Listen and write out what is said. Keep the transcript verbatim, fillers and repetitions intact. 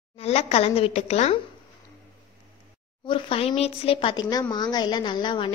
நல்லா கலந்து விட்டுக்கலாம். ஒரு ஃபைவ் மினிட்ஸ்லேயே பார்த்திங்கன்னா மாங்காயெல்லாம் நல்லா வண.